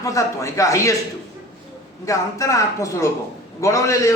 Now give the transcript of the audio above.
ఆత్మతత్వం ఇంకా హైయెస్ట్, ఇంకా అంతర ఆత్మస్వరూపం, గొడవలే లేవు.